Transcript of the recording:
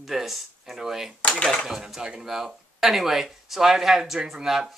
This, anyway, you guys know what I'm talking about. Anyway, so I had had a drink from that.